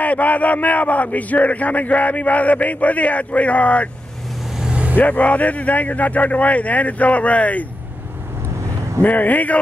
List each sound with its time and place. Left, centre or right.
0.0 s a man's voice: left
4.6 s vehicle: centre
4.9 s a man's voice: left
9.0 s a man's voice: left